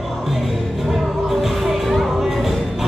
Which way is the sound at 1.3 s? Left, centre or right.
Centre.